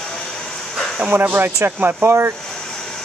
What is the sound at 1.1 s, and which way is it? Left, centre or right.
Speech, right.